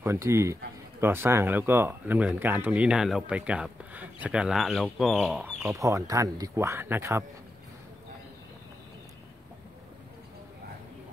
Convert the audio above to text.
คนที่ก่อสร้างแล้วก็ดำเนินการตรงนี้นะเราไปกราบสักการะแล้วก็ขอพรท่านดีกว่านะครับ